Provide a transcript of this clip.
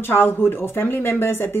Childhood or family members at